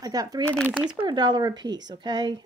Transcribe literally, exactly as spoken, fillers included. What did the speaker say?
I got three of these. These were a dollar a piece, okay?